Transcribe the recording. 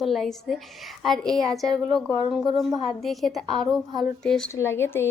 লাগছে। আর এই আচারগুলো গরম গরম ভাত দিয়ে খেতে আরও ভালো টেস্ট লাগে। তো।